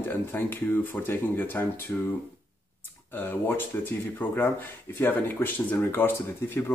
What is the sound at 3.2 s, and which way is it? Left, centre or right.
Speech, left.